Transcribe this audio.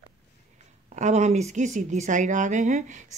अब हम इसकी सीधी साइड आ गए हैं।